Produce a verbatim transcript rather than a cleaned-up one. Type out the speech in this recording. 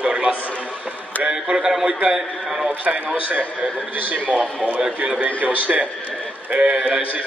ております。えー、これからもう一回あの鍛え直して、えー、僕自身も野球の勉強をして、えー、来シーズン。